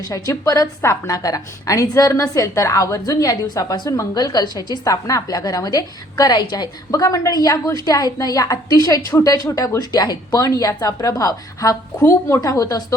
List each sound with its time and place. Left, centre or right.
0.0 s a woman's voice: left